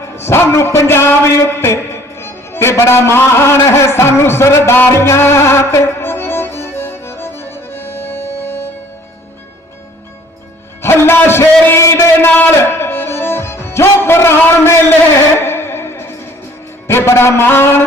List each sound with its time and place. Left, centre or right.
0.2 s a man's voice: left
4.9 s music: left
10.8 s music: left
11.7 s a sound: left
12.5 s music: left
16.8 s a man's voice: left